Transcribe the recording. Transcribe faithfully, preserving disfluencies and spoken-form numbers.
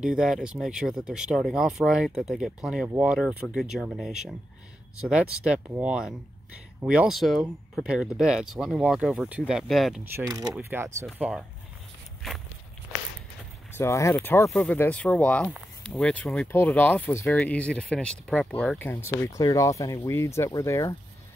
Do that is make sure that they're starting off right, that they get plenty of water for good germination. So that's step one. We also prepared the bed. So let me walk over to that bed and show you what we've got so far. So I had a tarp over this for a while, which when we pulled it off was very easy to finish the prep work. And so we cleared off any weeds that were there.